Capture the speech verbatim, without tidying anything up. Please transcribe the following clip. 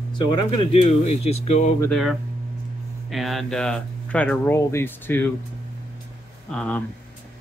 So what I'm gonna do is just go over there and uh, try to roll these two um,